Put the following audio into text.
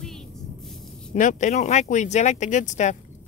Nope, they don't like weeds. They like the good stuff.